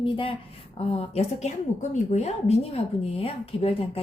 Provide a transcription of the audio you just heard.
6개 한 묶음이고요. 미니 화분이에요. 개별 단가.